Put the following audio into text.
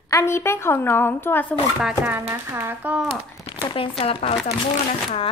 อันนี้เป็นของน้องจังหวัดสมุทรปราการนะคะ ก็จะเป็นซาลาเปาจัมโบ้นะคะ